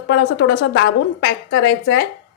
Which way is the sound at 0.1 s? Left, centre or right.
Left.